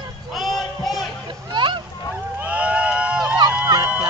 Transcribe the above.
5 points.